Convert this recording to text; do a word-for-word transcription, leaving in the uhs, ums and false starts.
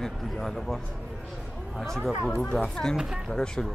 دیگه. حالا باز هرچی به غروب رفتیم داره شلوغ.